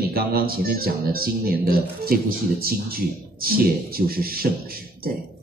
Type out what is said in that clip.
你刚刚前面讲的今年的这部戏的金句，妾就是圣旨。对。